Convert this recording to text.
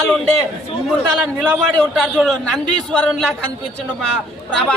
ఉండే ముందల నిలబడి ఉంటారు చూడు, నందీశ్వరునిలా కనిపించిండు మా ప్రభాస్.